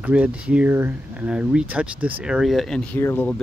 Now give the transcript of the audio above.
Grid here, and I retouched this area in here a little bit.